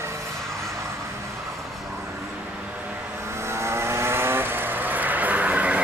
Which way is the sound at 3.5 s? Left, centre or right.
Right.